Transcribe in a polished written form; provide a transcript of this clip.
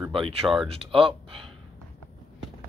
Everybody charged up.